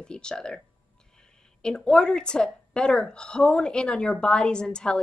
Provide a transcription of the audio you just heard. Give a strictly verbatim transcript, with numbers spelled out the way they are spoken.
Each other. In order to better hone in on your body's intelligence,